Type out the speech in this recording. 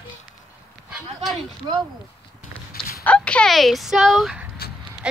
I got in trouble. Okay, so.